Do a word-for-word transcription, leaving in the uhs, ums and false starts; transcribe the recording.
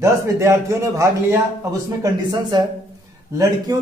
दस विद्यार्थियों ने भाग लिया। अब उसमें कंडीशंस है, लड़कियों।